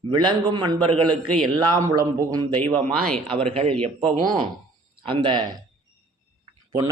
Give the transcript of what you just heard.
விளங்கும் அன்பர்களுக்கு எல்லாம் உளம் புகும் தெய்வமாய் அவர்கள் எப்பவும் அந்த.